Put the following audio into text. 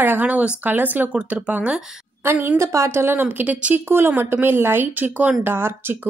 அழகான ஒரு கலர்ஸில் கொடுத்துருப்பாங்க. அண்ட் இந்த பேட்டர்னில் நம்மக்கிட்ட சிக்குவில் மட்டுமே லைட் சிக்கு அண்ட் டார்க் சிக்கு.